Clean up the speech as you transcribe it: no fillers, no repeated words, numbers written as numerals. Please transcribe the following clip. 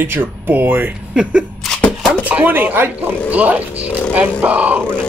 Nature boy. I'm 20. I become flesh and bone.